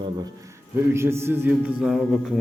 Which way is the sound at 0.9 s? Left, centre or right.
Centre.